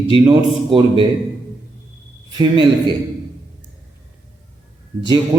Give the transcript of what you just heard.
Denotes করবে ফিমেলকে। যে।